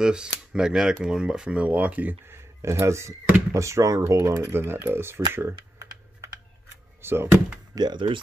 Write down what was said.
This magnetic one, but from Milwaukee, it has a stronger hold on it than that does, for sure. So, yeah, there's